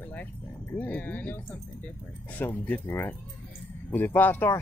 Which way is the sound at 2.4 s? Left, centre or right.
Left.